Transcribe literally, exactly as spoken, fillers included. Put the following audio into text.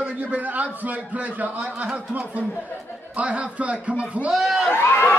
You've been an absolute pleasure. I, I have come up from, I have to come up from. Oh!